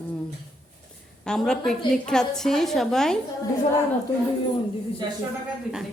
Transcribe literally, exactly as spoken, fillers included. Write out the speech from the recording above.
আমরা পিকনিক খাচ্ছি সবাই।